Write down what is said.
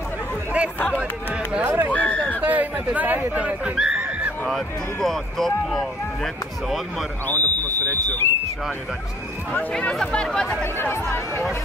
10 godina. Dobro, i što joj imate savjetovati? Dugo, toplo ljeto za odmor, a onda puno sreće u zapošljavanju i daljnjim studijima. Za par godina kad.